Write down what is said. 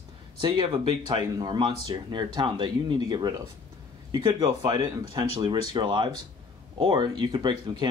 Say you have a big titan or monster near a town that you need to get rid of. You could go fight it and potentially risk your lives, or you could break the mechanics.